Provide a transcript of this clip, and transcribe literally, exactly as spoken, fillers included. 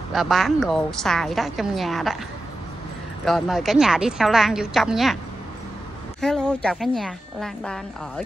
Là bán đồ xài đó trong nhà đó. Rồi mời cả nhà đi theo Lan vô trong nha. Hello, chào cả nhà. Lan đang ở.